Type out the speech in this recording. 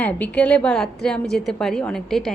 হ্যাঁ, বিকেলে বা রাত্রে আমি যেতে পারি, অনেকটাই টাইম।